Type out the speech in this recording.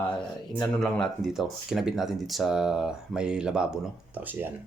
Inano lang natin dito, kinabit natin dito sa may lababo, no? Tapos yan.